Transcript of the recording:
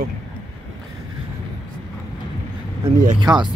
And yeah, can't.